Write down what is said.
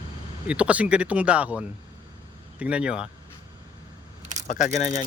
Ito kasing ganitong dahon, tingnan nyo ha. Pagka ganyan.